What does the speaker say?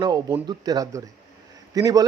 ও বন্ধুত্বের হাত ধরে। তিনি বলেন।